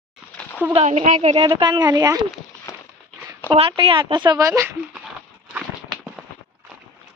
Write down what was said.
खूप गावले, काय करूया? दुकान घालूया, वाटूया आता सोबत.